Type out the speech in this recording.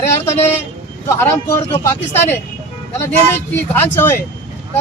खऱ्या अर्थाने जो हरामखोर जो पाकिस्तान आहे, त्याला नेहमीची घाण सवय आहे.